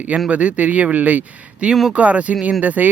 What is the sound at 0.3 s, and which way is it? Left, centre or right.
Speech, right.